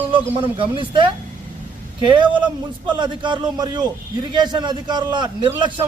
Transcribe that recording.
మనం గమనిస్తే కేవలం మున్సిపల్ అధికారులు మరియు ఇరిగేషన్ అధికారుల నిర్లక్ష్యం.